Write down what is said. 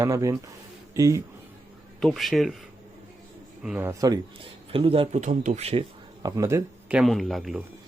জানাবেন এই তোপসের ফেলুদার প্রথম তোপসে আপনাদের কেমন লাগলো।